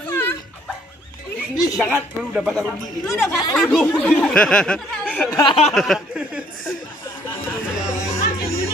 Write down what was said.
Jangan, lu udah basah rugi. Lu udah basah.